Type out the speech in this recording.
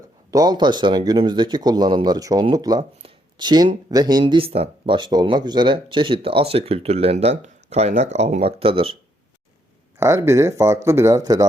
Doğal taşların günümüzdeki kullanımları çoğunlukla Çin ve Hindistan başta olmak üzere çeşitli Asya kültürlerinden kaynak almaktadır. Her biri farklı birer tedavi.